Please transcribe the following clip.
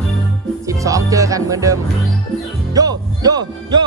12 เจอกันเหมือนเดิม โย โย โย